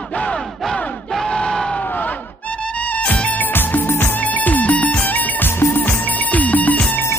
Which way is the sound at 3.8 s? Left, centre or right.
Left.